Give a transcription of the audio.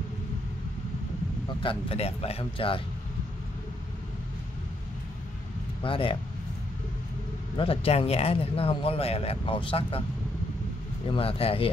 Có cần phải đẹp vậy không trời? Quá đẹp. Rất là trang nhã nha, nó không có lòe loẹt màu sắc đâu, nhưng mà thể hiện.